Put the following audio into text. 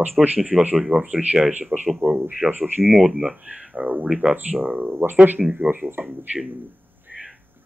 Восточной философии вам встречается, поскольку сейчас очень модно увлекаться восточными философскими учениями.